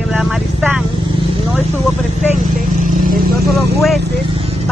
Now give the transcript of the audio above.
La Maristán no estuvo presente, entonces los jueces